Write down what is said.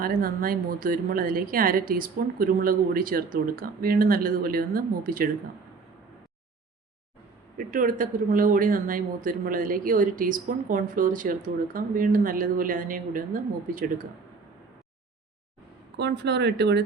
മാറി നന്നായി മൂത്ത് വരുമ്പോൾ അതിലേക്ക് 1/2 ടീസ്പൂൺ കുരുമുളക് പൊടി ചേർത്ത് കൊടുക്കാം. വീണ്ടും നല്ലതുപോലെ ഒന്ന് മൂപ്പിച്ചെടുക്കാം. ഇട്ട് കൊടുത്ത കുരുമുളക് പൊടി നന്നായി മൂത്ത് വരുമ്പോൾ അതിലേക്ക് 1 ടീസ്പൂൺ കോൺഫ്ലോർ ചേർത്ത് കൊടുക്കാം. വീണ്ടും നല്ലതുപോലെ അതിനെയും കൂടി ഒന്ന് മൂപ്പിച്ചെടുക്കാം. കോൺഫ്ലോർ ഇട്ട് കൊടുത്ത്.